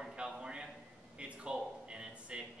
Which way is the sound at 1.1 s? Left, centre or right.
Centre.